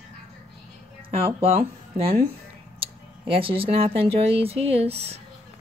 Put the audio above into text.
Oh, well, then I guess you're just gonna have to enjoy these views.